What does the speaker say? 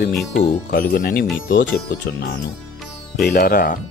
మీకు కలుగునని మీతో చెప్పుచున్నాను. ప్రియులారా,